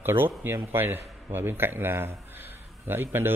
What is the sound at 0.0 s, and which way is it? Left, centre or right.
A man's voice, right.